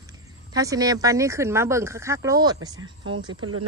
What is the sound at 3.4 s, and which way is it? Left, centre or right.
Speech, right.